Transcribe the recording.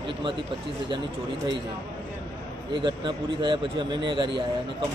માર્કેટમાંથી 25,000ની ચોરી થઈ છે. એ ઘટના પૂરી થયા પછી અમે નેગારી આવ્યા અને.